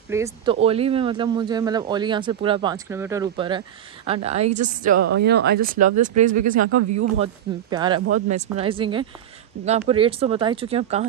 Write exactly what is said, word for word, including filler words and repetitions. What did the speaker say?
Place. तो ओली में मतलब मुझे मतलब ओली यहाँ से पूरा पाँच किलोमीटर ऊपर है and I just you know I just love this place because यहाँ का व्यू बहुत प्यारा है, बहुत मेस्मराइजिंग है। मैं आपको रेट्स तो बता ही चुकी हूँ, आप कहाँ।